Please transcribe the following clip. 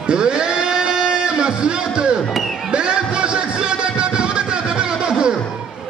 Eh, Mafioto, belle projection de Pepe, obetela Pepe maboko.